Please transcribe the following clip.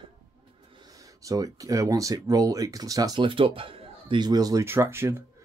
So once it rolls, it starts to lift up. These wheels lose traction.